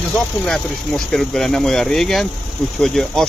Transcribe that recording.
Az akkumulátor is most került bele nem olyan régen, úgyhogy az